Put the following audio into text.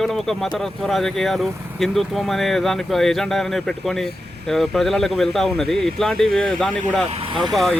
కేవలం ఒక మతతత్వ రాజకీయాలు, హిందుత్వం అనే దాని ఎజెండా అనేది పెట్టుకొని ప్రజలకు వెళ్తూ ఉన్నది. ఇట్లాంటి దాన్ని కూడా ఒక